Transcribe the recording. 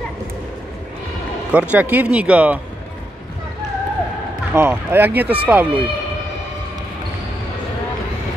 Korcia, kiwnij go. O, a jak nie, to sfauluj.